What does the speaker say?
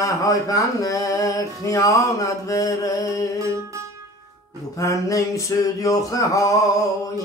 Hay pənne xiyanət vere. Bu pənnin süd yoxu hay.